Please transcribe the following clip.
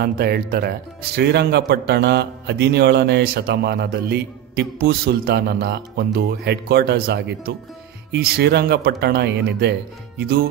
ಅಂತ ಹೇಳ್ತಾರೆ. ಶ್ರೀರಂಗಪಟ್ಟಣ 17ನೇ ಶತಮಾನದಲ್ಲಿ ಟಿಪ್ಪು ಸುಲ್ತಾನನ ಒಂದು ಹೆಡ್ ಕ್ವಾರ್ಟರ್ಸ್ ಆಗಿತ್ತು. ಈ ಶ್ರೀರಂಗಪಟ್ಟಣ ಏನಿದೆ ಇದು.